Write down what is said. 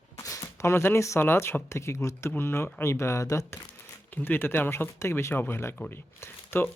তো আমরা জানি সালাত সবথেকে গুরুত্বপূর্ণ ইবাদত, কিন্তু এটাতে আমরা সবথেকে বেশি অবহেলা করি। তো।